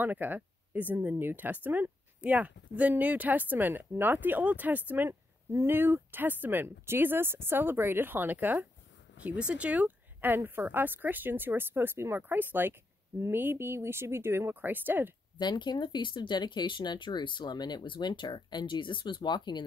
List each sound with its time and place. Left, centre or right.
0.0 s speech: right
5.5 s speech: right
9.2 s speech: centre
15.3 s speech: left